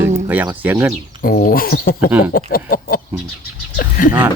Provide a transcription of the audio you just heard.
เขาอยากเสียเงิน โอ้ นอน